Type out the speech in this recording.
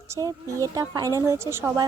বিয়েটা ফাইনাল হয়েছে, সবাই।